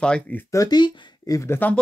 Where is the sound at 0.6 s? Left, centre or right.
Left.